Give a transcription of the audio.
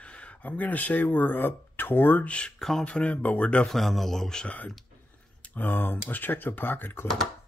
I'm going to say we're up towards confident, but we're definitely on the low side. Let's check the pocket clip.